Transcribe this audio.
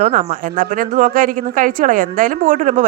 അമ്മ. എന്നാൽ പിന്നെ എന്ത് നോക്കാതിരിക്കുന്നു, കഴിച്ചു കളയാം, എന്തായാലും പോയിട്ട് വരുമ്പോൾ.